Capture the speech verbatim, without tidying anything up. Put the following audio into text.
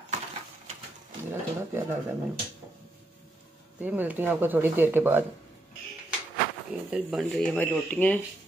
मेरा थोड़ा प्यारा लग रहा है। मैं तो मिलती हूँ आपको थोड़ी देर के बाद। इधर बन रही है हमारी रोटियाँ।